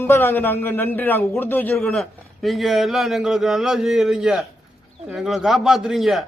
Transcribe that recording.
ரொம்ப நாங்கள் நன்றி, நாங்கள் கொடுத்து வச்சிருக்கணும். நீங்கள் எல்லாம் எங்களுக்கு நல்லா செய்கிறீங்க, எங்களை காப்பாத்துறீங்க.